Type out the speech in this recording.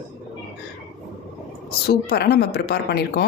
சூப்பராக நம்ம ப்ரிப்பேர் பண்ணியிருக்கோம்.